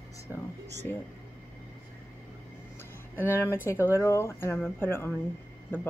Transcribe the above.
So, see it? And then I'm going to take a little and I'm going to put it on the